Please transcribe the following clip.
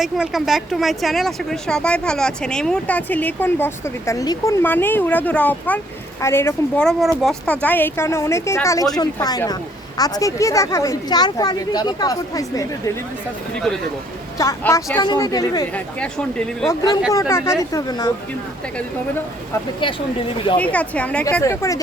Welcome back to my channel. আশা করি সবাই ভালো আছেন। এই মুহূর্তে আছে লিকন বস্ত্রবিতান। লিকন মানেই উড়াধুরা অফার, আর এরকম বড় বড় বস্তা যায়, এই কারণে অনেকেই কালেকশন পায় না। আজকে কি দেখাবেন? চার কোয়ালিটির কি কাপড় থাকবে? Delivery charge free করে দেবো। পাঁচটা নিলে ডেলিভারি? হ্যাঁ, cash on delivery. অগ্রিম কোনো টাকা দিতে হবে না। অগ্রিম টাকা দিতে হবে না, আপনি cash on delivery হবে। ঠিক আছে, আমরা একটা একটা করে।